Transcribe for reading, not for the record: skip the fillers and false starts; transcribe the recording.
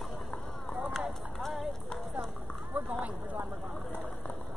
Okay, all right. So we're going.